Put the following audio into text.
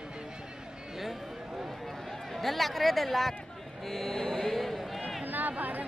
1.5 लाख रे, 1.5 लाख। इतना भारी।